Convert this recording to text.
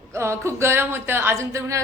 खूप गरम होतं. अजून तर उन्हाळा.